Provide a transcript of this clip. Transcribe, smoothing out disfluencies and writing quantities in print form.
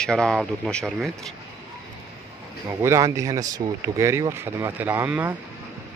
شارع عرضه 12 متر. موجودة عندي هنا السوق التجاري والخدمات العامة.